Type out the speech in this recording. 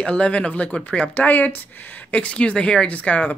11 of liquid pre-op diet. Excuse the hair, I just got out of the